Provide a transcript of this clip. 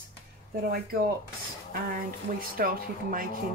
That I got, and we started making.